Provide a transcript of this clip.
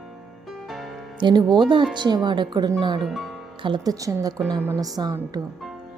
నేను ఓదార్చేవాడెక్కడున్నాడు, కలత చెందకు నా మనసా అంటూ.